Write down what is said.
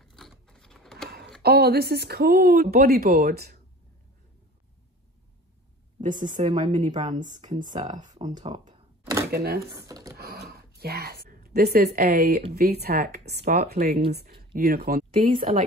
Oh, this is cool. Bodyboard. This is so my mini brands can surf on top. Oh my goodness. Yes. This is a VTech Sparklings unicorn. These are